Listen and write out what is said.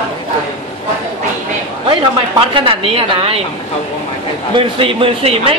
เฮ้ยทำไมป๊อตขนาดนี้อะนาย14,000 14,000ไม่